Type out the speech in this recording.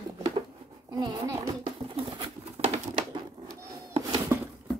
Ini.